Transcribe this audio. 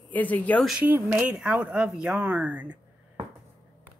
Is a Yoshi made out of yarn?